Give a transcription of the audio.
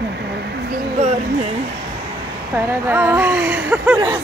Výborne. Paráda.